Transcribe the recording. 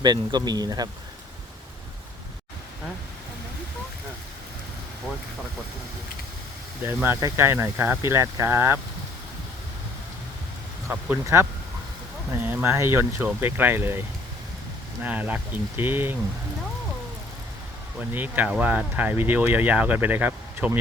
เบนก็มีนะครับ ¿Eh? O es para cualquier เดินมาใกล้ๆหน่อยครับ พี่แรดครับ ขอบคุณครับแหมมาให้ยนต์โฉมใกล้ๆเลย น่ารักจริงๆ วันนี้กะว่าถ่ายวิดีโอยาวๆกันไปเลยครับ ชม